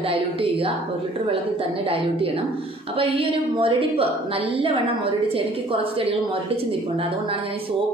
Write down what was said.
Dilute ചെയ്യുക. 1 litre വെള്ളത്തിൽ തന്നെ ഡൈല്യൂട്ട് ചെയ്യണം. അപ്പോൾ ഈ ഒരു മുരടിപ്പ് നല്ലവണ്ണം മുരടിച്ച്, എനിക്ക് കുറച്ച് ചെടികൾ മുരടിച്ച് നിൽപ്പുണ്ട്. അതുകൊണ്ടാണ് ഞാൻ ഈ സോപ്പ്